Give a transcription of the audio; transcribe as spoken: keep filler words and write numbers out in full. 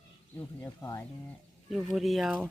อยู่ผู้เดียวคอยนี่แหละ อยู่ผู้เดียว